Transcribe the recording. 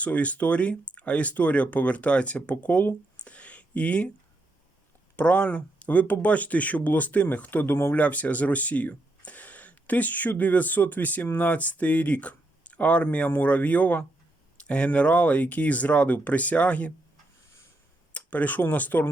Історії, а історія повертається по колу. І правильно, ви побачите, що було з тими, хто домовлявся з Росією. 1918 рік. Армія Муравйова, генерала, який зрадив присяги, перейшов на сторону.